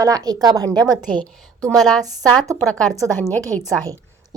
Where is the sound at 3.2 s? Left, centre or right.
Left.